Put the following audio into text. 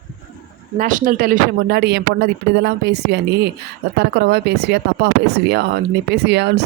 National television முன்னாடி என் பொண்ணை இப்படி இதெல்லாம் பேசுவியா, நீ தரக்குறைவாக பேசுவியா, தப்பாக பேசுவியா, நீ பேசுவியான்னு.